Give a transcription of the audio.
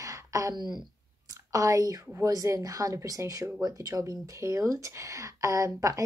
I wasn't 100% sure what the job entailed, but